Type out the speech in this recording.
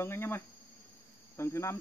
Anh em ơi. Tầng thứ 5.